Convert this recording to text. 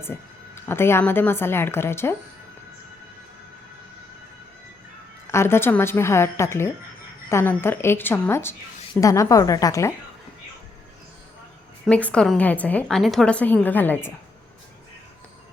आता यामध्ये मसाले ॲड करायचे. अर्धा चम्मच मी हळद टाकली, त्यानंतर 1 चम्मच धना पावडर टाकला आहे. मिक्स करून घ्यायचं हे आणि थोडंसं हिंग घालायचं.